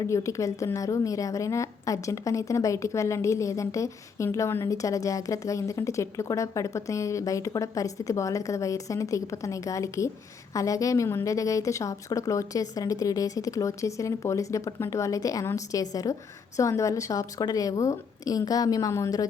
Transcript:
డ్యూటీకి వెళ్తున్నారు. మీరు ఎవరైనా అర్జెంట్ పని అయితేనే బయటికి వెళ్ళండి, లేదంటే ఇంట్లో ఉండండి చాలా జాగ్రత్తగా. ఎందుకంటే చెట్లు కూడా పడిపోతున్నాయి, బయట కూడా పరిస్థితి బాగాలేదు కదా, వైర్స్ అన్నీ తెగిపోతున్నాయి గాలికి. అలాగే మేము ఉండే దగ్గర అయితే షాప్స్ కూడా క్లోజ్ చేస్తారండి. 3 డేస్ అయితే క్లోజ్ చేసేయాలని పోలీస్ డిపార్ట్మెంట్ వాళ్ళు అయితే అనౌన్స్ చేశారు. సో అందువల్ల షాప్స్ కూడా లేవు. ఇంకా మేము ఆ ముందు రోజు.